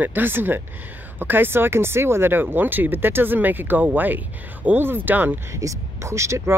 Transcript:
Doesn't it? Okay, so I can see why they don't want to, but that doesn't make it go away. All they've done is pushed it right.